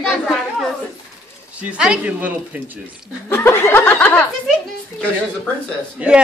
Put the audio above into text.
She's taking little pinches. Because she's a princess. Yeah.